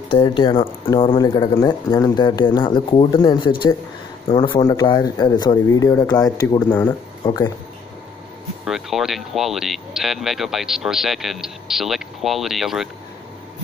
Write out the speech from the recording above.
30 ആണ് നോർമലി കിടക്കുന്നത്. ഞാനും 30 തന്നെ. അത് കൂട്ടുന്നതനുസരിച്ച് നമ്മുടെ ഫോണിന്റെ ക്ലാരിറ്റി, അല്ല സോറി, വീഡിയോയുടെ clarity കൂടുന്നതാണ്. Okay. Recording quality 10 megabytes per second. Select quality of.